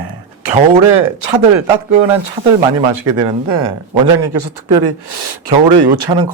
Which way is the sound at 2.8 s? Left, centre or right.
Right.